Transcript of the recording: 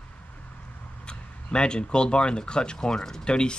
Imagine, gold bar in the clutch corner. 30